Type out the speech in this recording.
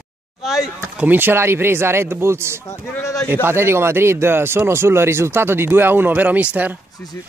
Comincia la ripresa, Red Bulls e Patetico Madrid sono sul risultato di 2-1, vero mister? Sì.